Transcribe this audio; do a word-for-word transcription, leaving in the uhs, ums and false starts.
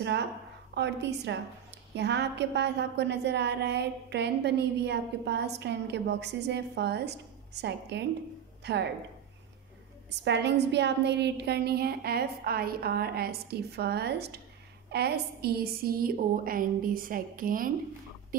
दूसरा और तीसरा। यहाँ आपके पास आपको नज़र आ रहा है ट्रेन बनी हुई है, आपके पास ट्रेन के बॉक्सेस हैं, first, second, third. Spellings भी आपने रीड करनी है। F I R S T first, S E C O N D second.